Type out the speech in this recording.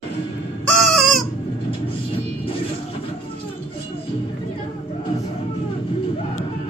(no speech)